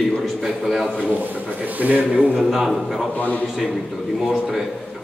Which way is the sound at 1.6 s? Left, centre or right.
Right.